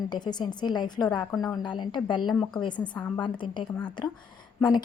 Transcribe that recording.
Deficiency లైఫ్లో రాకుండా ఉండాలంటే బెల్లం ముక్క వేసిన సాంబార్ని తింటే మాత్రం మనకి.